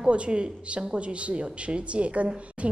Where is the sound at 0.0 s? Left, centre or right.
Right.